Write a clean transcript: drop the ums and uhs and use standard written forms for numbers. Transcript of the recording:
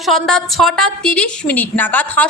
সন্ধ্যা 6টা 30 মিনিট নাগাদ।